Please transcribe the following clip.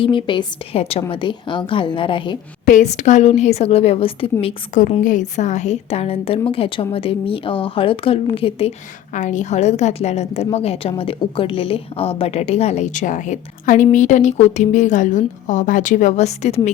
मी paste ह्याच्यामध्ये घालणार आहे. पेस्ट घालून हे सगळं व्यवस्थित मिक्स करून घ्यायचं आहे. त्यानंतर मग ह्याच्यामध्ये मी हळद घालून घेते आणि हळद घातल्यानंतर मग ह्याच्यामध्ये उकडलेले बटाटे घालायचे आहेत आणि मीठ आणि कोथिंबीर घालून भाजी व्यवस्थित मिक्स.